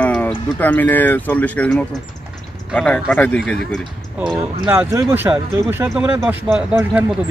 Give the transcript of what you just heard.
দুটা মিলে 40 কেজির মতো, কাটায় 2 কেজি করে। ও না, জৈব সার তোমরা 10 ভ্যান মতো।